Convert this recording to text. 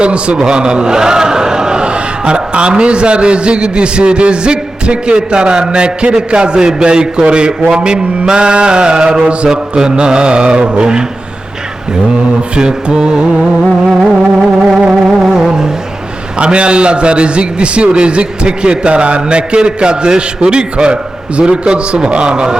সুবহানাল্লাহ। আর আমি যা রেজিক দিছি, রেজিক থেকে তারা নেকের কাজে ব্যয় করে। ওয়ামিম্মা রাযাকনাহুম ইউনফিকুন। আমি আল্লাহ যা রিজিক দিছি, ও রিজিক থেকে তারা নেকের কাজে শরিক হয়। জোরে কোন সুবহানাল্লাহ।